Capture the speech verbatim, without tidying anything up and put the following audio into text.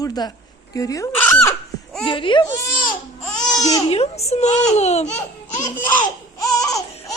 Burada. Görüyor musun? Görüyor musun? Görüyor musun oğlum?